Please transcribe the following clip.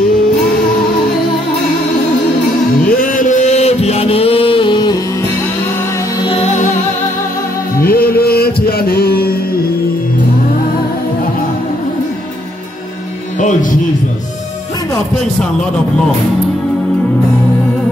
We lift your name. We lift your name. Oh Jesus. King of kings and Lord of lords.